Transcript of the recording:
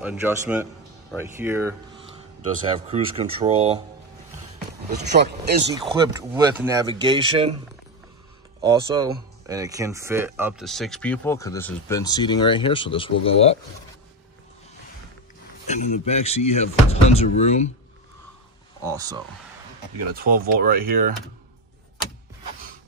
Adjustment right here. It does have cruise control. This truck is equipped with navigation also, and it can fit up to 6 people because this is bench seating right here, so this will go up. And in the back seat, you have tons of room also. You got a 12 volt right here.